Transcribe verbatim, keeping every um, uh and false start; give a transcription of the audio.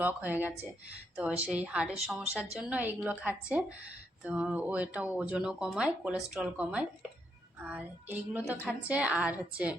Block হয়ে গেছে, তো সেই হার্টের সমস্যার জন্য এইগুলো খাচ্ছে। তো ও এটা ওজনও কমায়, কোলেস্ট্রল কমায়। আর এইগুলো তো খাচ্ছে। আর হচ্ছে।